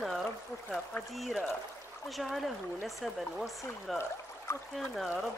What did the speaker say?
ربك قديرا، فجعله نسبا وصهرا، وكان.